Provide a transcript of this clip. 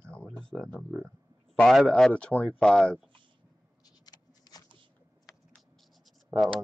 What is that number? 5 out of 25. That one.